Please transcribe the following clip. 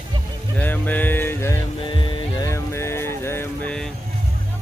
Jay Ambe, Jay Ambe, Jay Ambe, Jay Ambe.